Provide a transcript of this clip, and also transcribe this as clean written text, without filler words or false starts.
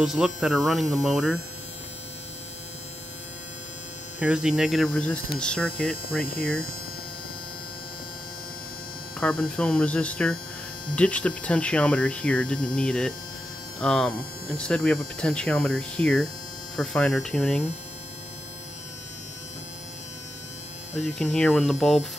Those look that are running the motor. Here's the negative resistance circuit right here. Carbon film resistor. Ditched the potentiometer here, didn't need it. Instead we have a potentiometer here for finer tuning. As you can hear when the bulb